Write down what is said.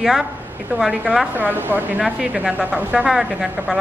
Siap, itu wali kelas selalu koordinasi dengan tata usaha, dengan kepala.